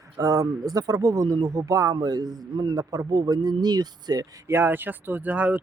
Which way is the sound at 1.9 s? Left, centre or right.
Right.